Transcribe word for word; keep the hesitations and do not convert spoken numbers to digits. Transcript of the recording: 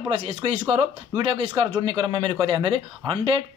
Plus यसको square हो। दुइटाको square जोड्ने क्रममा मेरो कति आउँदाखेरि हन्ड्रेड।